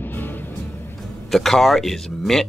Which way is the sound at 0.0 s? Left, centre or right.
Left.